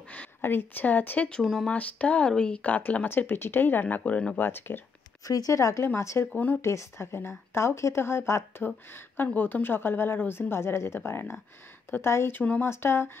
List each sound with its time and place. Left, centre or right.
0.4 s speech: left
1.4 s speech: centre
1.7 s speech: left
2.6 s speech: left
3.1 s a woman's voice: left
3.8 s speech: left
4.4 s a woman's voice: left
5.5 s speech: left
6.3 s speech: left
6.6 s speech: left
8.5 s a woman's voice: left